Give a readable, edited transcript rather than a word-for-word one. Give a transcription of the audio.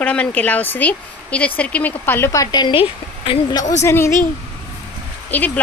కూడా మనకి ఇలా వస్తుంది. ఇది వచ్చేసరికి మీకు పళ్ళు పాట అండి. అండ్ బ్లౌజ్ అనేది ఇది.